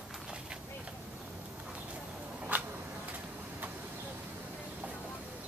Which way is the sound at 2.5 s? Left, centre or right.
Right.